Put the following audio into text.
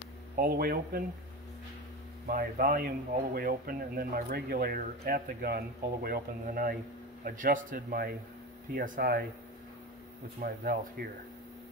All the way open, my volume all the way open, and then my regulator at the gun all the way open. And then I adjusted my PSI with my valve here.